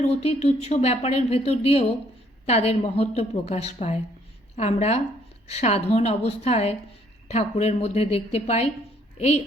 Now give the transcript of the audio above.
অতি তুচ্ছ ব্যাপারের ভেতর দিয়েও তাদের মহত্ব প্রকাশ পায়। আমরা সাধন অবস্থায় ঠাকুরের মধ্যে দেখতে পাই এই।